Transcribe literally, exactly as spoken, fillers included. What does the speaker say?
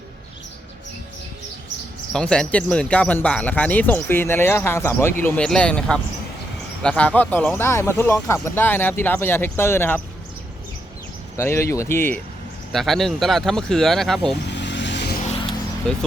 สองแสนเจ็ดหมื่นเก้าพัน บาท ราคานี้ส่งฟรีในระยะทาง สามร้อย กิโลเมตรแรกนะครับ ราคาก็ต่อรองได้มาทดลองขับกันได้นะครับ ที่ร้านปัญญาแทรกเตอร์นะครับ ตอนนี้เราอยู่กันที่สาขาหนึ่งตลาดท่ามะเขือนะครับผม